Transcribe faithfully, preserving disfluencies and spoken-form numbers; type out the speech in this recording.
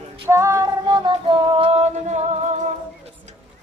Czarna Madonno.